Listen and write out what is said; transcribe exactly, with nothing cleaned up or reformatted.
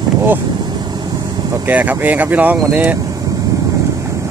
โอ้ ตัวแก่ครับเองครับพี่น้องวันนี้